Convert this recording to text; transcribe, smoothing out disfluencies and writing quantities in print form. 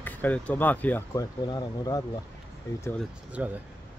Kad je to mafija koja je to naravno radila, vidite ovdje zgrade.